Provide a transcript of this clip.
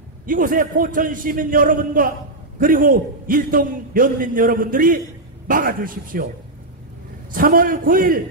이곳의 포천 시민 여러분과 그리고 일동 면민 여러분들이 막아주십시오. 3월 9일.